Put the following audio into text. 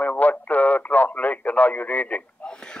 What translation are you reading?